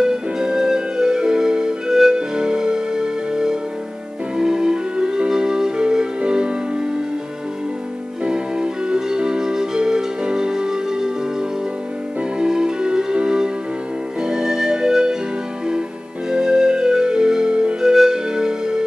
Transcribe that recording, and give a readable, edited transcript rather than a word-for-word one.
(no speech)